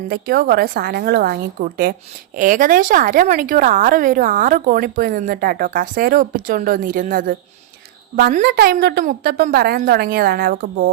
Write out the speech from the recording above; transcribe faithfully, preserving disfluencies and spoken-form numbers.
എന്തൊക്കെയോ കുറേ സാധനങ്ങൾ വാങ്ങിക്കൂട്ടിയേ. ഏകദേശം അരമണിക്കൂർ ആറ് പേരും ആറ് കോണിപ്പോയി നിന്നിട്ടാട്ടോ കസേര ഒപ്പിച്ചുകൊണ്ട് വന്നിരുന്നത്. വന്ന ടൈം തൊട്ട് മുത്തപ്പൻ പറയാൻ തുടങ്ങിയതാണ് അവൾക്ക്. ബോ.